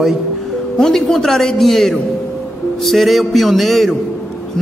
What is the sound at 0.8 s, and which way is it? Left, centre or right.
A man's voice, centre.